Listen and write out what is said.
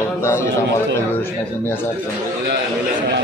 Eson yurishni muyassar qilsin.